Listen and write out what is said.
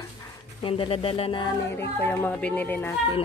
Yan, dala-dala na ni Rico yung mga binili natin.